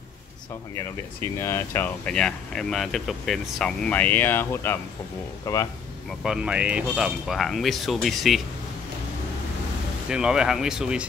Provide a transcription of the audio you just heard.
Sau hàng nhà động điện xin chào cả nhà. Em tiếp tục lên sóng máy hút ẩm phục vụ các bác. Một con máy hút ẩm của hãng Mitsubishi. Riêng nói về hãng Mitsubishi.